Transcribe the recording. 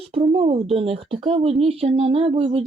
Промовив до них: Таке вознісся на небо й.